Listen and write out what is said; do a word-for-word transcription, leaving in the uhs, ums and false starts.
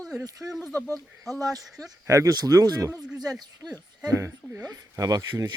Veriyor. Suyumuz da bol, Allah'a şükür. Her gün suluyor musunuz mu? Suyumuz güzel, suluyoruz. Her gün suluyoruz. Ha bak şimdi.